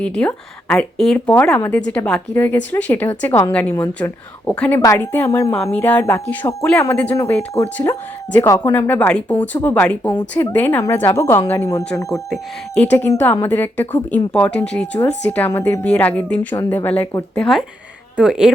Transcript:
Video. আর এরপর আমাদের যেটা বাকি রয়ে গেছিলো সেটা হচ্ছে গঙ্গা নিমন্ত্রণ। ওখানে বাড়িতে আমার মামিরা আর বাকি সকলে আমাদের জন্য ওয়েট করছিল যে কখন আমরা বাড়ি পৌঁছবো, বাড়ি পৌঁছে দেন আমরা যাব গঙ্গা নিমন্ত্রণ করতে। এটা কিন্তু আমাদের একটা খুব ইম্পর্ট্যান্ট রিচুয়ালস, যেটা আমাদের বিয়ের আগের দিন সন্ধেবেলায় করতে হয়। তো এর